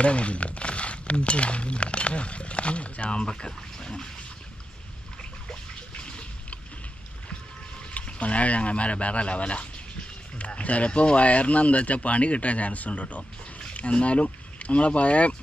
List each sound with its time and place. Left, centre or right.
0.0 s speech: left
5.9 s a sound: left
7.9 s speech: left